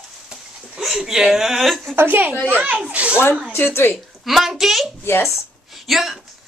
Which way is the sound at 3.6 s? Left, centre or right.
Left.